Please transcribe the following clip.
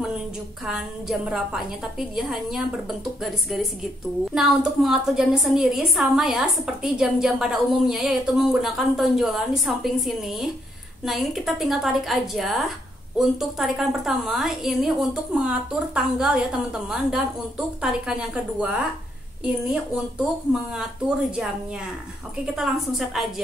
Menunjukkan jam berapanya, tapi dia hanya berbentuk garis-garis gitu. Nah, untuk mengatur jamnya sendiri sama ya seperti jam-jam pada umumnya, yaitu menggunakan tonjolan di samping sini. Nah, ini kita tinggal tarik aja. Untuk tarikan pertama ini untuk mengatur tanggal ya teman-teman, dan untuk tarikan yang kedua ini untuk mengatur jamnya. Oke, kita langsung set aja.